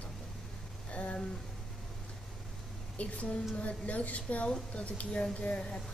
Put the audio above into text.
Ik vond het leukste spel dat ik hier een keer heb.